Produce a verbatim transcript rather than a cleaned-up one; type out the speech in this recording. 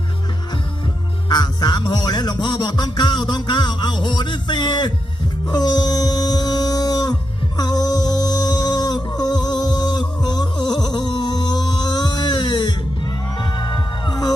อ่าสามโหแล้วหลวงพ่อบอกต้องเก้าต้องเก้าเอาโหที่สี่โอ้ โอ้ โอ้ โอ้ย